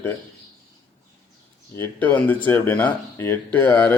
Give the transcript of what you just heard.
8 வந்துச்சு அப்படின்னா 8 6.